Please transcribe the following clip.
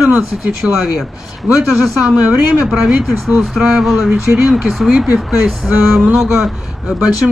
Человек. В это же самое время правительство устраивало вечеринки с выпивкой, с много большим.